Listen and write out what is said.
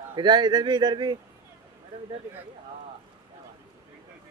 इधर इधर भी, इधर भी। मैडम इधर दिखाइए। हाँ।